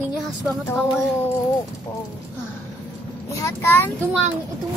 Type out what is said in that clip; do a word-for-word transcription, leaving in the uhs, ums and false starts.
Ini khas banget kawan. Tuh. Lihat kan? Itu mang itu.